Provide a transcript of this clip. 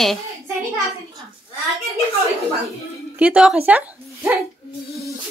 কি তো খাইছা?